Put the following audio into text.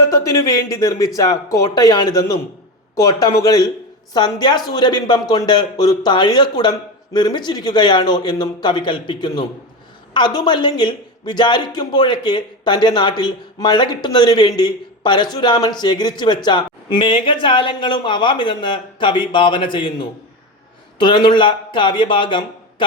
ത്തിനു വേണ്ടി നിർമ്മിച്ച കോട്ടയാണിതെന്നും കോട്ടമുകളിൽ സന്ധ്യാസൂര്യബിംബം കൊണ്ട് ഒരു താഴികക്കുടം നിർമ്മിച്ചിരിക്കുകയാണോ എന്നും കവി കൽപ്പിക്കുന്നു. അതുമല്ലെങ്കിൽ വിചാരിക്കുമ്പോഴൊക്കെ തന്റെ നാട്ടിൽ മഴ കിട്ടുന്നതിനു വേണ്ടി പരശുരാമൻ ശേഖരിച്ചു വെച്ച മേഘജാലങ്ങളും ആവാമിതെന്ന് കവി ഭാവന ചെയ്യുന്നു. തുടർന്നുള്ള കാവ്യഭാഗം.